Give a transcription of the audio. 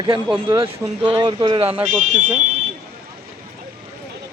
দেখেন বন্ধুরা, সুন্দর করে রান্না করতেছে।